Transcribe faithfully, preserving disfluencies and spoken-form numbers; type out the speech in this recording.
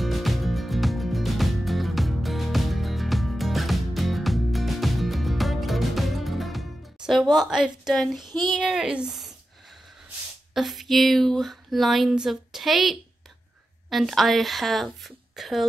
So what I've done here is a few lines of tape, and I have curled.